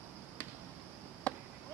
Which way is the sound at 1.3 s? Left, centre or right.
Left.